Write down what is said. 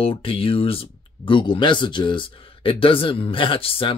To use Google Messages, it doesn't match.